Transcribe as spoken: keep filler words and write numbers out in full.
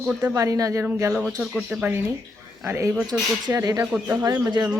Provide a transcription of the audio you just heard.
করতে পারি না, যেরকম গেল বছর করতে পারিনি, আর এই বছর করছি। আর এটা করতে হয় যে।